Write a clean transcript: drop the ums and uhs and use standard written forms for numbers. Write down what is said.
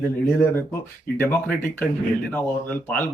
ಇಳಿಲೇಬೇಕು. ಈ ಡೆಮೊಕ್ರೆಟಿಕ್ ಕಂಟ್ರಿಯಲ್ಲಿ ನಾವು ಅವರಲ್ಲಿ ಪಾಲ್ಗೊಳ್ಳ.